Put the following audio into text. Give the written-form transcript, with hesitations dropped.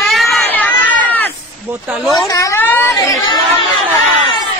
Botalón reclama la paz.